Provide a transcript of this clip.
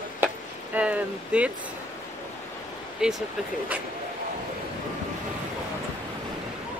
En dit is het begin.